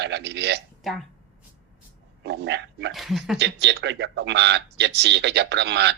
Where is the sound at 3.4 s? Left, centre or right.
Right.